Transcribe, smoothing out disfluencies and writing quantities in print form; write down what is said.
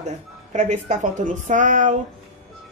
Pra ver se tá faltando sal.